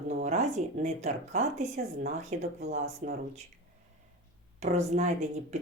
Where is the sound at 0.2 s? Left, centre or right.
Right.